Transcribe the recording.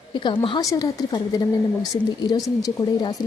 ఇక మహాశివరాత్రి పర్వదినం నిన్న ముగిసింది. ఈ రోజు నుంచి కూడా ఈ రాశి